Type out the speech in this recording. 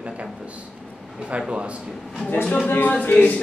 In a campus, if I had to ask you. Most of them are case.